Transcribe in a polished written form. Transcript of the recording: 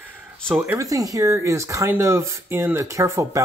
So everything here is kind of in a careful balance.